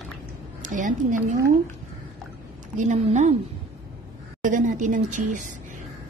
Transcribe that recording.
Ayan, tingnan nyo. Linamnam. Lagyan natin ng cheese.